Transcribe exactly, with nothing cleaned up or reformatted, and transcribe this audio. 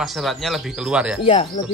Seratnya lebih keluar ya? Iya, lebih.